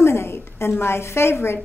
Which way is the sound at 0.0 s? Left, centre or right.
Left.